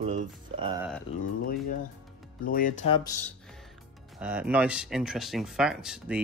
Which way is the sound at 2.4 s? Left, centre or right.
Left.